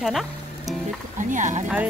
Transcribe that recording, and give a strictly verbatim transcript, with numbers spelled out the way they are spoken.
괜찮아? 아니야, 아니.